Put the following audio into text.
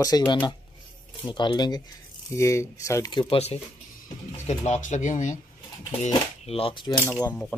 से जो है ना निकाल लेंगे। ये साइड के ऊपर से इसके लॉक्स लगे हुए हैं, ये लॉक्स जो है ना वो हम ओपन।